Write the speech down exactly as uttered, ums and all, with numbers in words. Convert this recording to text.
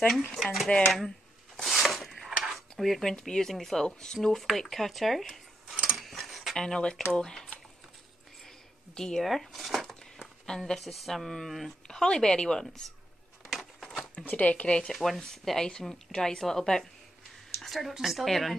And then we are going to be using this little snowflake cutter and a little deer, and this is some holly berry ones to decorate it once the icing dries a little bit. I started watching Still And Erin.